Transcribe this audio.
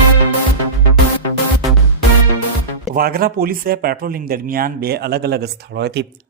વાગરા પોલીસે પેટ્રોલિંગ દરમિયાન બે અલગ અલગ સ્થળોએથી